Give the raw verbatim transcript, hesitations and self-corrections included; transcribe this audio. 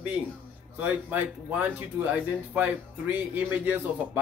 Being. So it might want you to identify three images of a.